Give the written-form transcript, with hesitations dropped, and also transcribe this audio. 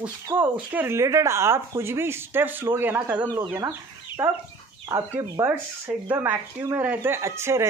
उसके रिलेटेड आप कुछ भी स्टेप्स लोगे ना, कदम लोगे ना, तब आपके बर्ड्स एकदम एक्टिव में रहते, अच्छे रहते।